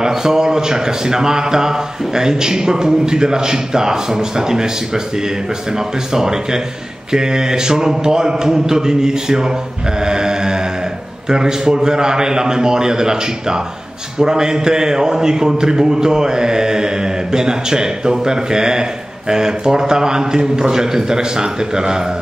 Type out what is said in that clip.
Palazzolo, c'è a Cassinamata, in 5 punti della città sono stati messi queste mappe storiche che sono un po' il punto d'inizio per rispolverare la memoria della città. Sicuramente ogni contributo è ben accetto perché porta avanti un progetto interessante per